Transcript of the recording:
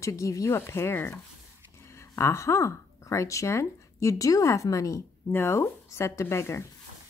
To give you a pair. "Aha," cried Shan, "you do have money." "No," said the beggar.